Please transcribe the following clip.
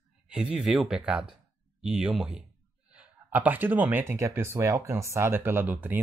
Reviveu o pecado. E eu morri. A partir do momento em que a pessoa é alcançada pela doutrina,